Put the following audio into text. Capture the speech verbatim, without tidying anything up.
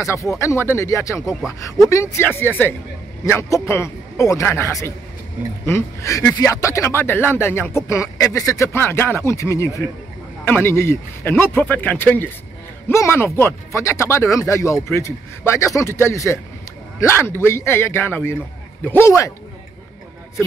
Nyansafoɔ ɛna wada n'adi akyɛ nkɔkoa. Obi nti aseɛ sɛ Nyankopɔn wɔ Ghana ha sei. Hmm? If you are talking about the land that Nyankopɔn ɛvisit paa Ghana, wontumi nyi mfiri mu ɛma ne nyɛ yie. And no prophet can change this. No man of God, forget about the realms that you are operating. But I just want to tell you, sɛ land wei ɛyɛ Ghana wei no, the whole world.